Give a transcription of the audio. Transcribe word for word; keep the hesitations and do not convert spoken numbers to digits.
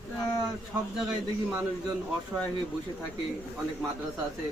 সব জায়গায় দেখি মানুষজন অসহায় হয়ে বসে থাকে, অনেক মাদ্রাসা আছে।